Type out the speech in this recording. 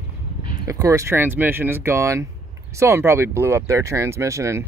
Of course, transmission is gone. Someone probably blew up their transmission and